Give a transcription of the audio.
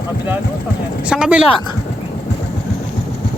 Kabila lutang yan. Saan kabila?